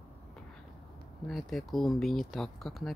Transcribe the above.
На этой клумбе не так, как на